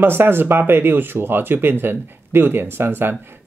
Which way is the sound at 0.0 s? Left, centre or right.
Right.